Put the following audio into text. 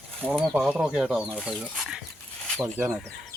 മോളമ്മ പാത്രമൊക്കെ ആയിട്ടാണ് വന്നത് കേട്ടോ ഇത് പറിക്കാനായിട്ട്.